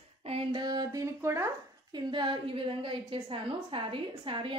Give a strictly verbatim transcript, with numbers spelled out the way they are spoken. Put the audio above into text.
And దీనికి కూడా కింద ఈ విధంగా ఇచ్చేసాను. శారీ శారీ.